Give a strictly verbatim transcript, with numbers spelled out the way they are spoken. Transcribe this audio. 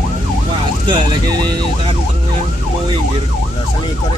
Waduh, lagi tekan tengah mau minggir. Lah selikur.